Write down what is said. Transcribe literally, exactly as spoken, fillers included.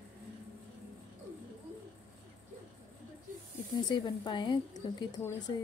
इतने से ही बन पाए हैं क्योंकि थोड़े से।